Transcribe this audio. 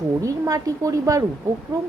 শরীর মাটি করিবার উপক্রম।